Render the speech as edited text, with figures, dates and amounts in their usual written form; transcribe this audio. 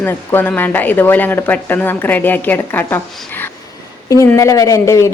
നിൽക്കുകയൊന്നും വേണ്ട. ഇതുപോലെ അങ്ങോട്ട് പെട്ടെന്ന് നമുക്ക് റെഡിയാക്കി എടുക്കാം കേട്ടോ. ഇനി ഇന്നലെ വരെ എന്റെ വീഡിയോ.